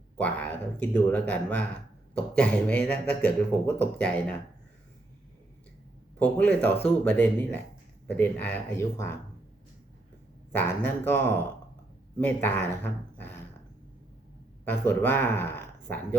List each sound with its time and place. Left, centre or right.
0.2 s speech: centre
6.1 s speech: centre
10.5 s speech: centre
14.6 s speech: centre